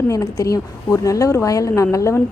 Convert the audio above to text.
எனக்கு தெரியும். ஒரு நல்லவர் வாயால் நான் நல்லவன்.